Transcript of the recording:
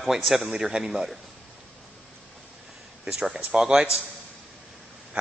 5.7 liter Hemi motor. This truck has fog lights,